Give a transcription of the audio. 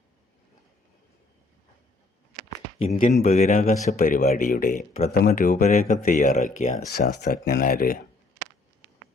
Indian ബഹിരാകാശ പരിപാടിയുടെ പ്രഥമ രൂപരേഖ തയ്യാറാക്കിയ ശാസ്ത്രജ്ഞനാര്?